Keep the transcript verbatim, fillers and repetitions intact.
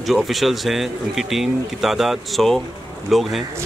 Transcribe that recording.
जो ऑफिशियल्स हैं उनकी टीम की तादाद सौ लोग हैं।